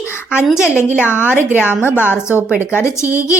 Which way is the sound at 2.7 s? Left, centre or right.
Left.